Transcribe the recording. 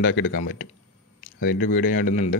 ഉണ്ടാക്കിയെടുക്കാൻ പറ്റും. അതിന്റെ വീഡിയോ ഞാൻ ഇടുന്നുണ്ട്.